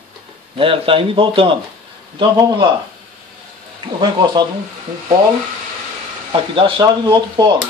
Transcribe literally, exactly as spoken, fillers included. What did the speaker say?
Né? Ela está indo e voltando. Então vamos lá. Eu vou encostar num um polo aqui da chave no outro polo.